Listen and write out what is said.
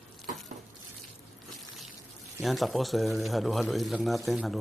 Yan, tapos halu-haluin lang natin.